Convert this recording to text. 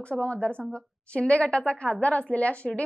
लोकसभा मतदारसंघ. शिंदे गटाचा खासदार असलेल्या शिर्डी.